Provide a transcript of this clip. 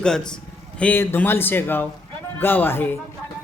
हे धुमाल शेगाव गाव आहे.